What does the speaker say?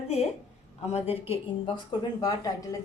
দিয়ে আমাদেরকে ইনবক্স করবেন বা টাইটেলে।